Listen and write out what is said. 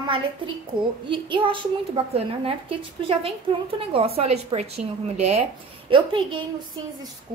Malha tricô, e eu acho muito bacana, né? Porque, tipo, já vem pronto o negócio. Olha de pertinho como ele é. Eu peguei no cinza escuro.